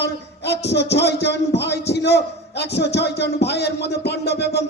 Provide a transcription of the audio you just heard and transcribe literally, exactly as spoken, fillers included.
একশো ছয় জন ভাই ছিল, একশো ছয় জন ভাইয়ের মধ্যে পাণ্ডব এবং।